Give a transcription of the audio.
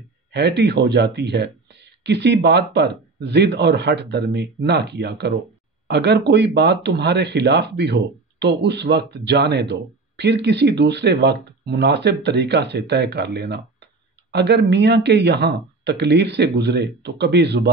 Hattie हो जाती है। किसी बात पर ज़िद और हठ धर्मी ना किया करो। अगर कोई बात तुम्हारे खिलाफ भी हो तो उस वक्त जाने दो, फिर किसी दूसरे वक्त मुनासिब तरीका से तय कर लेना। अगर मियाँ के यहाँ तकलीफ़ से गुजरे तो कभी ज़ुबान।